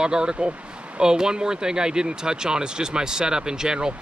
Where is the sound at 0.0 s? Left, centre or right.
Right.